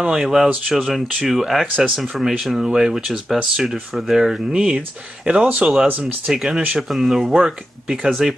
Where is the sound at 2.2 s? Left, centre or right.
Centre.